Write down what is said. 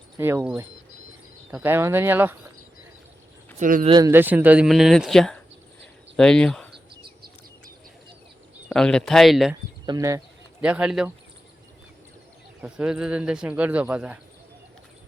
એવું હોય તો કાંઈ વાંધો નહીં. હાલો, સૂર્યદાદાના દર્શન તો હજી મને નથી થયા. જોઈ લ્યો, આગળ થાય એટલે તમને દેખાડી દઉં. તો સૂર્યદાદાના દર્શન કરજો પાછા.